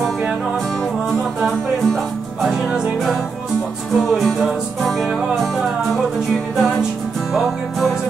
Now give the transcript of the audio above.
Qualquer nota, uma nota preta, páginas em branco, fotos coloridas, qualquer rota, rotatividade, qualquer coisa.